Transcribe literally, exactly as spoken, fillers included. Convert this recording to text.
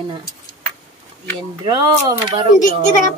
Na. Yan, draw, mabarog. Hindi kita.